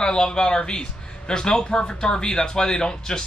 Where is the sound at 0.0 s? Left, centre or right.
Centre.